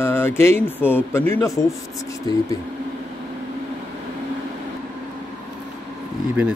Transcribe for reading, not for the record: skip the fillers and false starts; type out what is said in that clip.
Gain von etwa 59 dB. Ich bin